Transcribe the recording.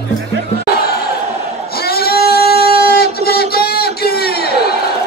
Bharat माता की।